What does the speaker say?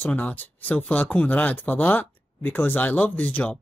Astronaut، سوف أكون رائد فضاء، because I love this job.